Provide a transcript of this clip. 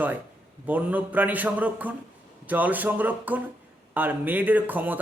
বন্যপ্রাণী সংরক্ষণ, জল সংরক্ষণ আর মেয়েদের ক্ষমতা।